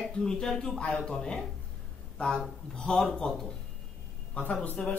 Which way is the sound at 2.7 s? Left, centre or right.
Centre.